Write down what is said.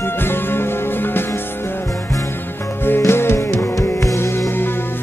Iblis.